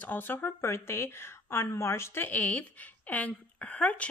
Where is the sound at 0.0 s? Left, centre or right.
Left.